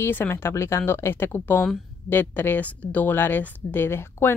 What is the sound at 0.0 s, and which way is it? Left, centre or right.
Speech, left.